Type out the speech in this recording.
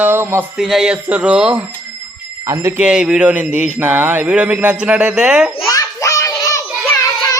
మస్తు ఎంజాయ్ చేస్తుర్రు. అందుకే ఈ వీడియో నేను తీసిన. ఈ వీడియో మీకు నచ్చినట్టయితే.